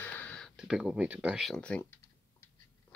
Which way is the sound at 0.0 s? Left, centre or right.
Centre.